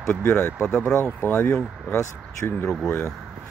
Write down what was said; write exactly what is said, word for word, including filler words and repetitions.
Подбирай, подобрал, половил, раз, что-нибудь другое.